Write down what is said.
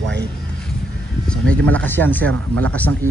White. So medyo malakas yan, sir. Malakas ang